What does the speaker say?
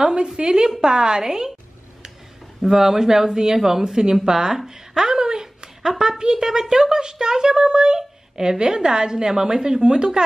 Vamos se limpar, hein? Vamos, Melzinha, vamos se limpar. Ah, mamãe, a papinha tava tão gostosa, mamãe. É verdade, né? A mamãe fez com muito carinho.